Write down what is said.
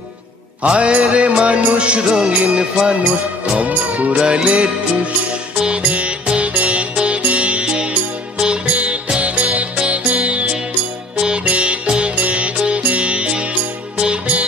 হায় রে মানুষ রঙিন ফানুস, দম ফুরাইলে ঠুস।